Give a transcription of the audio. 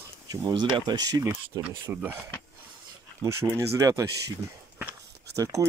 Че, мы зря тащили, что ли, сюда? Мы ж его не зря тащили. В такую.